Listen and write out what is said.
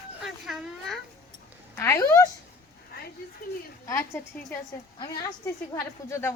আয়ুষ, আচ্ছা ঠিক আছে, আমি আসতেছি, ঘরে পুজো দেবো।